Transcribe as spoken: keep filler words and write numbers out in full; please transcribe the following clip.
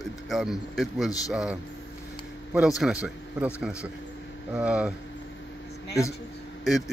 Um, it was, uh, what else can I say? What else can I say? Uh, is it.